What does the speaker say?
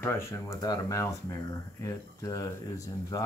Impression without a mouth mirror. It is invaluable.